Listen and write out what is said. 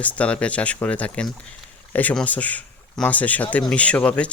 Tilapia চাষ করে থাকেন, এই সমস্ত মাছের সাথে মিশ্রভাবে।